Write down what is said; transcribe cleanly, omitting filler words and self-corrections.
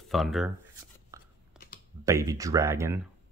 Thunder, Baby Dragon.